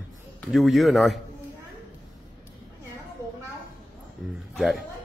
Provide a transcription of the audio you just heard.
Vui dữ rồi nội. Ừ, chạy.